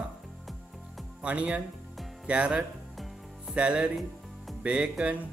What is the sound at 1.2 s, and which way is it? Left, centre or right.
Speech, right.